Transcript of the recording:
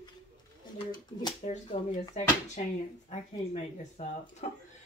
And there's going to be a second chance. I can't make this up.